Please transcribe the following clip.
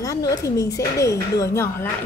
Lát nữa thì mình sẽ để lửa nhỏ lại.